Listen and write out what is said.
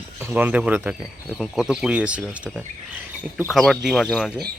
গন্ধে ভরে থাকে। দেখুন কত কুড়ি এসেছে গাছটাতে। একটু খাবার দিই মাঝে মাঝে।